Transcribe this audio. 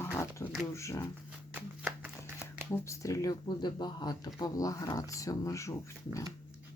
Багато дуже. Обстрілів буде багато. Павлоград, 7 жовтня.